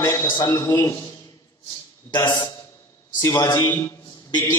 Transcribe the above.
मैं प्रसन्न हूँ। 10. Shivaji became.